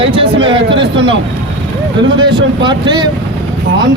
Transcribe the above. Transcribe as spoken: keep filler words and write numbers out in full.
దయచేసి మేము హెచ్చరిస్తున్నాం, తెలుగుదేశం పార్టీ ఆంధ్ర.